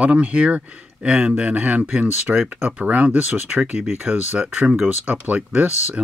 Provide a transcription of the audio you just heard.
Bottom here, and then hand pin striped up around. This was tricky because that trim goes up like this, and